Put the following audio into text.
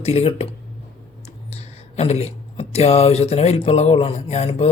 കിട്ടും. കണ്ടില്ലേ, അത്യാവശ്യത്തിന് വലിപ്പമുള്ള കുളമാണ്. ഞാനിപ്പോൾ.